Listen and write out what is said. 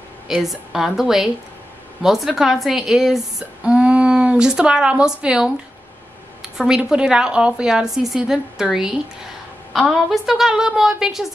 Is on the way. Most of the content is just about almost filmed for me to put it out all for y'all to see season 3. We still got a little more adventures.